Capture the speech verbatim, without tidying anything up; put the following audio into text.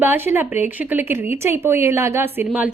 భాషల ప్రేక్షకులకి రీచ్ అయిపోయేలాగా సినిమాలు.